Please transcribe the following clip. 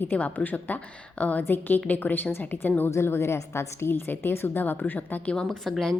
ते वापरू शकता. जे केक डेकोरेशनसाठीचे नोझल वगैरे असतात स्टीलचे, ते सुद्धा वापरू शकता किंवा मग सगळ्यां.